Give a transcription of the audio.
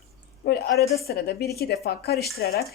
Böyle arada sırada bir iki defa karıştırarak.